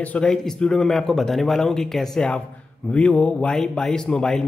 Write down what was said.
So guys, इस video में मैं आपको बताने वाला हूं कि कैसे आप Vivo Y22 mobile.